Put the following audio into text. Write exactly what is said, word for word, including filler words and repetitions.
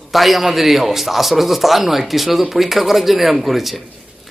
তাই আমাদের এই অবস্থা। আসলে তো তা নয়, কৃষ্ণ তো পরীক্ষা করার জন্য এরকম করেছে।